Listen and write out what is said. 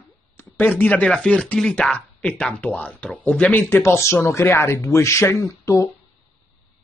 perdita della fertilità e tanto altro. Ovviamente possono creare 200.